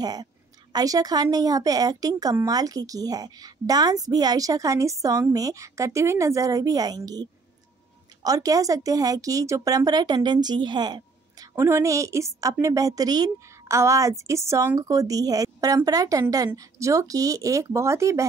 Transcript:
है। आयशा खान ने यहाँ पे एक्टिंग कमाल की की है। डांस भी आयशा खान इस सॉन्ग में करती हुई नज़र भी आएंगी। और कह सकते हैं कि जो परंपरा टंडन जी है, उन्होंने इस अपने बेहतरीन आवाज़ इस सॉन्ग को दी है। परंपरा टंडन जो कि एक बहुत ही।